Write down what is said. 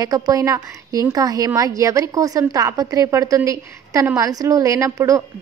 లేకపోయినా ఇంకా హేమ ఎవరి కోసం తాపత్రయపడుతుంది? తన మనసులో లేనప్పుడు.